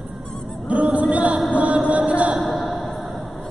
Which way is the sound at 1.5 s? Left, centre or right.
Right.